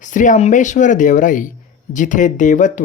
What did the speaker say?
श्री आंबेश्वर देवराई, जिथे देवत्व.